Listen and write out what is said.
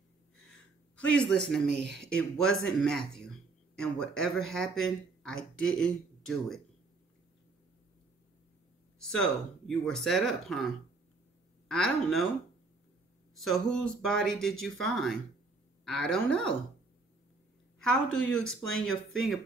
Please listen to me. It wasn't Matthew. And whatever happened, I didn't do it. So, you were set up, huh? I don't know. So whose body did you find? I don't know. How do you explain your fingerprints?